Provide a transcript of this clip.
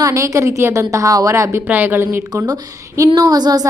ಅನೇಕ ರೀತಿಯಾದಂತಹ ಅವರ ಅಭಿಪ್ರಾಯಗಳನ್ನು ಇಟ್ಕೊಂಡು ಇನ್ನೂ ಹೊಸ ಹೊಸ.